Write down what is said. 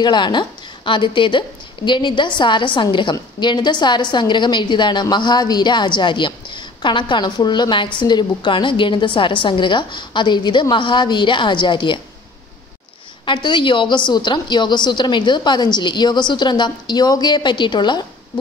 ാണ്. ആദ്യത്തേത് ഗണിത സാരസംഗ്രഹം. ഗണിത സാരസംഗ്രഹം എഴുതിയതാണ് മഹാവീര ആചാര്യ. കണക്കാണ്, ഫുള്ള് മാത്സിന്റെ ഒരു ബുക്കാണ് ഗണിത സാരസംഗ്രഹ. അത് എഴുതിയത് മഹാവീര ആചാര്യ. അടുത്തത് യോഗസൂത്രം. യോഗസൂത്രം എഴുതിയത് പതഞ്ജലി. യോഗസൂത്രം എന്താ? യോഗയെ പറ്റിയിട്ടുള്ള